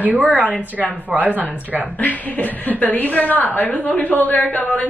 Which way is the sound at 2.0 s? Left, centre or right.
Left.